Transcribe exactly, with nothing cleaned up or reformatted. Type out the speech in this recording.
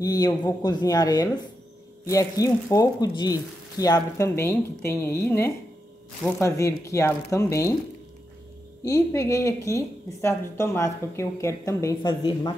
E eu vou cozinhar elas. E aqui um pouco de quiabo também, que tem aí, né? Vou fazer o quiabo também. E peguei aqui o extrato de tomate, porque eu quero também fazer macarrão.